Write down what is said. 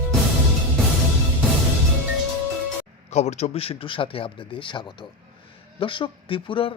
খবর 24 ইন্টুর সাথে আপনাদের স্বাগত। দর্শক, ত্রিপুরার